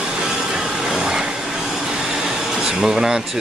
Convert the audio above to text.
So moving on to